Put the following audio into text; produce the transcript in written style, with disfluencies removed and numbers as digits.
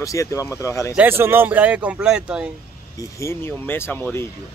7 vamos a trabajar en De su nombre ahí completo ahí. Higinio Mesa Morillo.